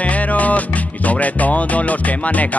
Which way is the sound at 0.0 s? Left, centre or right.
Left.